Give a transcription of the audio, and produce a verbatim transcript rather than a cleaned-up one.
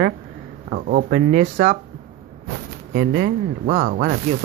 I'll open this up, and then, wow, what a beautiful.